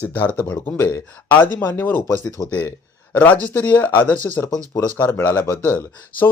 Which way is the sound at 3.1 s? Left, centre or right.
Left.